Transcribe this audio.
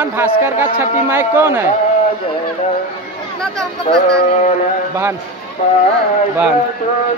भास्कर का छठी माई कौन है? उतना तो हमको पता नहीं। बहन बहन।